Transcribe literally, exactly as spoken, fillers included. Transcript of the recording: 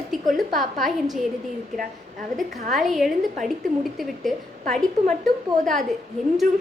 கொள்ளு பாப்பா என்று எழுதியிருக்கிறார். அதாவது காலை எழுந்து படித்து முடித்துவிட்டு படிப்பு மட்டும் போதாது என்றும்.